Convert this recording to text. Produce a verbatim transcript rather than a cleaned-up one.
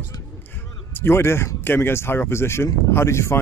You wanted a game against higher opposition. How did you find?